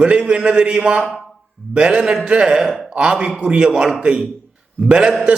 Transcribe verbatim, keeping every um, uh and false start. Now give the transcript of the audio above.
விளைவு என்ன தெரியுமா? பலனற்ற ஆவிக்குரிய வாழ்க்கை, பலத்த.